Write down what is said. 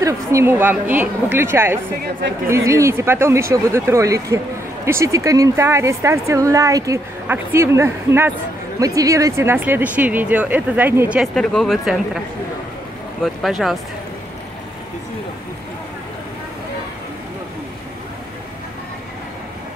Сниму вам и выключаюсь. Извините, потом еще будут ролики. Пишите комментарии, ставьте лайки, активно нас мотивируйте на следующее видео. Это задняя часть торгового центра. Вот, пожалуйста.